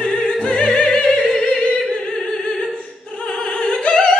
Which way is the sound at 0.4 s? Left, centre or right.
Left.